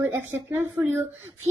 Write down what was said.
Will explain for you.